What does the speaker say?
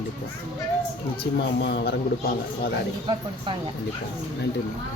கண்டிப்பாக, நிச்சயமாக அம்மா வரம் கொடுப்பாங்க வாதாடி. கண்டிப்பாக கொடுப்பாங்க. கண்டிப்பாக. நன்றிம்மா.